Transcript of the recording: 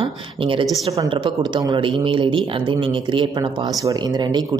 நீங்கள் ரெஜிஸ்டர் பண்ணுறப்ப கொடுத்தவங்களோட email ID and then நீங்கள் க்ரியேட் பண்ண பாஸ்வேர்டு, இந்த ரெண்டையும்.